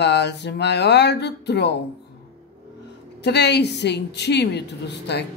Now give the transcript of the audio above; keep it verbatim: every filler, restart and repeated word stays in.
Base maior do tronco, três centímetros, tá?